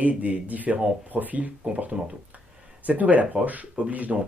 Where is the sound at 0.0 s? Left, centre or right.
Right.